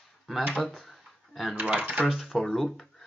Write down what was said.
method and write first for loop.